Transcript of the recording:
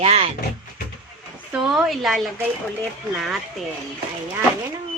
Ayan. So, ilalagay ulit natin. Ayan. Yan ang